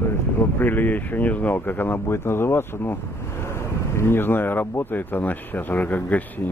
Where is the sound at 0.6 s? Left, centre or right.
Left.